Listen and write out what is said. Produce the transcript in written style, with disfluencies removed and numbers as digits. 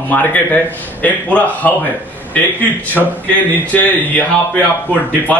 Market है, एक पूरा हब है। एक ही छत के नीचे यहाँ पे आपको।